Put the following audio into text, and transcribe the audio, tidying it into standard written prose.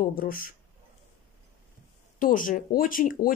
Добруш. Тоже очень-очень.